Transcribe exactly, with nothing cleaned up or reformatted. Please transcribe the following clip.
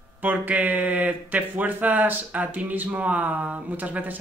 Porque te fuerzas a ti mismo a muchas veces.